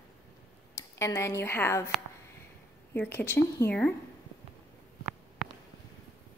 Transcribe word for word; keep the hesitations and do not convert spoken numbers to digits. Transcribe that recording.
And then you have your kitchen here.